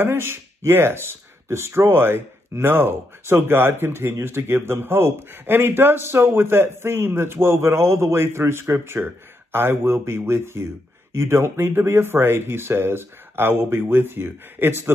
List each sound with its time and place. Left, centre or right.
0.0 s speech: right